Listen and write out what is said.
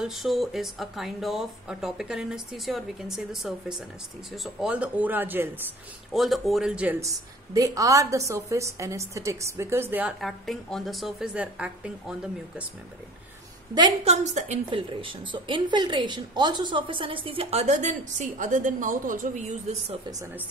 Also is a kind of a topical anesthesia, or we can say the surface anesthesia. So all the Orajels, all the oral gels, they are the surface anesthetics because they are acting on the surface, they are acting on the mucous membrane. Then comes the infiltration. So infiltration also surface anesthesia. Other than mouth also we use this surface anesthesia.